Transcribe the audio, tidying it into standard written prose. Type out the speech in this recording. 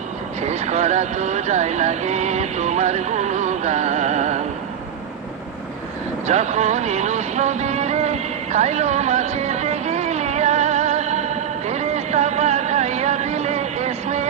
শেষ করা তো যায় না গে তোমার গুণগান। যখন ইউনুস নবীরে খাইলো মাছেতে গিলিয়া, ফেরেশতা পাঠাইয়া দিলে ইসমে।